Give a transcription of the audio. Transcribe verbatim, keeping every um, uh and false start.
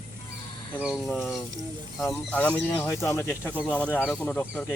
এবং আহ, আম- আগামী দিনে হয়তো আমরা চেষ্টা করব আমাদের আরও কোনো ডক্টরকে।